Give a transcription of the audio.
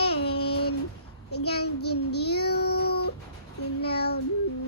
ก็ยังกินอยู่ กินแล้วดู